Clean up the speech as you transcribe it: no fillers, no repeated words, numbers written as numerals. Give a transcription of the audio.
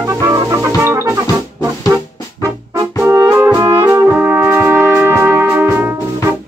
(no speech)